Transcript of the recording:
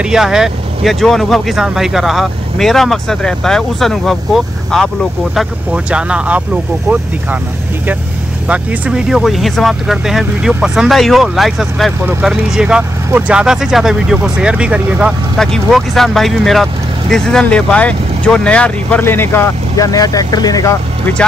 है या जो अनुभव किसान भाई का रहा, मेरा मकसद रहता है उस अनुभव को आप लोगों तक पहुंचाना, आप लोगों को दिखाना, ठीक है। बाकी इस वीडियो को यहीं समाप्त करते हैं। वीडियो पसंद आई हो like subscribe follow कर लीजिएगा और ज़्यादा से ज़्यादा वीडियो को शेयर भी करिएगा ताकि वो किसान भाई भी मेरा डिसीजन ले पाए जो नया रीपर लेने का या नया ट्रैक्टर लेने का विचार।